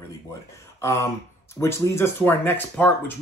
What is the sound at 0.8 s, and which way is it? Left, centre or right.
Speech, centre.